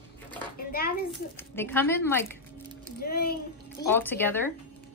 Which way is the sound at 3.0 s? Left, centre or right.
Left.